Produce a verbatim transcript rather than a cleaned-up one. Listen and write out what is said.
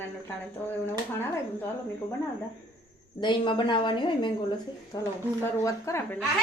ટાણે તો એવું ઉખાણ આવે તો હાલો મેં બનાવતા, દહીંમાં બનાવવાની હોય મેંગો લસ્સી. તો હાલો શરૂઆત કરા પેલા.